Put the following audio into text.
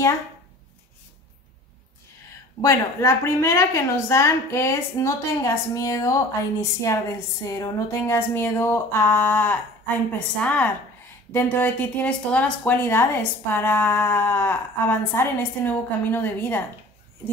Bueno, la primera que nos dan es no tengas miedo a iniciar de cero, no tengas miedo a empezar. Dentro de ti tienes todas las cualidades para avanzar en este nuevo camino de vida.